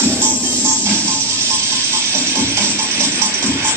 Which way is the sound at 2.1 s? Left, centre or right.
Right.